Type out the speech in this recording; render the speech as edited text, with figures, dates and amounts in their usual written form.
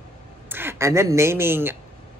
And then naming